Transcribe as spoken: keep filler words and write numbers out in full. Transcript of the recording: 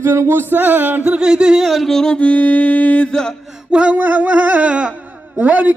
الوسان ترغيدي الغروبيث وا وا وا.